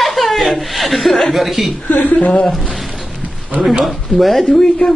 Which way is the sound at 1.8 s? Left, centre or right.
Left.